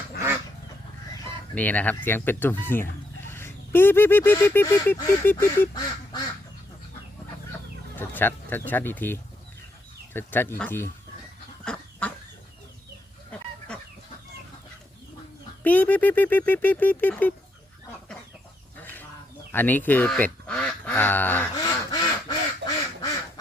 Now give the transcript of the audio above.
นี่นะครับ เสียงเป็ดตัวเมีย ปี๊บปี๊บปี๊บปี๊บปี๊บปี๊บปี๊บปี๊บปี๊บปี๊บปี๊บ ชัดชัดชัดชัดอีกที ชัดชัดอีกที ปี๊บปี๊บปี๊บปี๊บปี๊บปี๊บปี๊บปี๊บปี๊บ อันนี้คือเป็ด